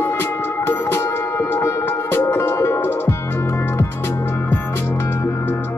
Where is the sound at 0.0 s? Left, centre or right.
Left.